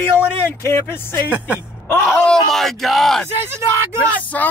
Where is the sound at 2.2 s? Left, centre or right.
Centre.